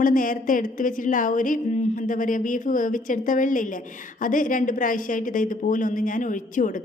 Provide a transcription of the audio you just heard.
നമ്മൾ നേരത്തെ എടുത്ത് വെച്ചിട്ടുള്ള ആ ഒരു എന്താ പറയുക ബീഫ് വേവിച്ചെടുത്ത വെള്ളമില്ലേ, അത് രണ്ട് പ്രാവശ്യമായിട്ട് ഇതുപോലെ ഒന്ന് ഞാൻ ഒഴിച്ചു കൊടുക്കും.